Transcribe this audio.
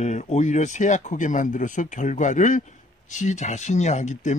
오히려 쇠약하게 만들어서 결과를 지 자신이 하기 때문에.